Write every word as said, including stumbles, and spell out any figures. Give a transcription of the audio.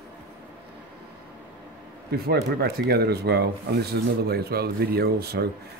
Before I put it back together as well, and this is another way as well, the video also.